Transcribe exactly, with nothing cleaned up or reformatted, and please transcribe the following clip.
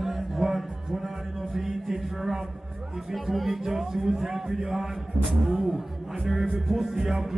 One, put on enough eat it for ram. If it too big, just use help with your hand. Two, and every pussy up.